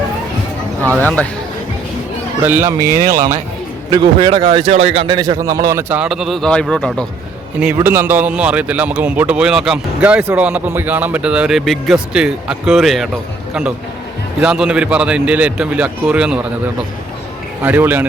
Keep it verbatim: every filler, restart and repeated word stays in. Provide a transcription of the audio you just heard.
ആ, അതേണ്ടേ, ഇവിടെ എല്ലാം മീനുകളാണ്. ഒരു ഗുഹയുടെ കാഴ്ചകളൊക്കെ കണ്ടതിന് ശേഷം നമ്മൾ വന്ന് ചാടുന്നത് ഇതാ ഇവിടോട്ടാ കേട്ടോ. ഇനി ഇവിടുന്ന് എന്താണെന്നൊന്നും അറിയത്തില്ല, നമുക്ക് മുമ്പോട്ട് പോയി നോക്കാം. ഗായ്സ്, ഇവിടെ വന്നപ്പോൾ നമുക്ക് കാണാൻ പറ്റുന്നത് ഒരു ബിഗ്ഗസ്റ്റ് അക്വേറിയം കേട്ടോ. കണ്ടോ, ഇതാന്ന് തോന്നുന്നു ഇവർ പറഞ്ഞത് ഇന്ത്യയിലെ ഏറ്റവും വലിയ അക്വേറിയം എന്ന് പറഞ്ഞത് കേട്ടോ. അടിപൊളിയാണ്.